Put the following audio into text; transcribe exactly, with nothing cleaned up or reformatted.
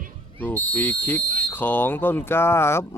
ลูกฟรีคิกของต้นกล้าครับ